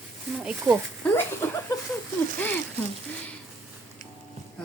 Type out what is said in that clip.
Ano iko?